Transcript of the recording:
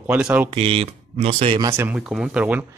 Cual es algo que no se me hace muy común, pero bueno.